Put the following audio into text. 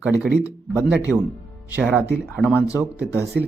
कडकडीत बंद ठेवून शहरातील हनुमान चौक ते तहसील.